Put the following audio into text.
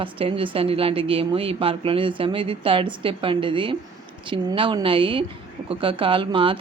First time చూసాను ఇలాంటి game, ఈ పార్క్లోనే చూసాము. ఇది థర్డ్ స్టెప్ అండి. ఇది చిన్నగా ఉన్నాయి, ఒక్కొక్క కాలు మాత్రం.